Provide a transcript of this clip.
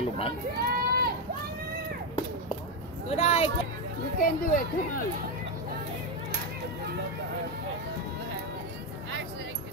Lo mal. Good eye. You can do it. Come on.